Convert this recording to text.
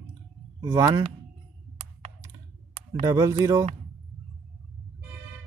100.